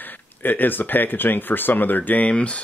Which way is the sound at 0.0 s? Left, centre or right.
Left.